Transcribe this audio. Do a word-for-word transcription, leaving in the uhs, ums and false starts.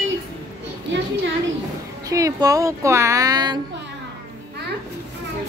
你要去哪里？去博物馆。啊？